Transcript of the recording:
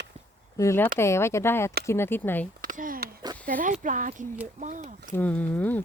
หรือแล้วแต่ว่าจะได้กินอาทิตย์ไหน ใช่ แต่ได้ปลากินเยอะมาก อืม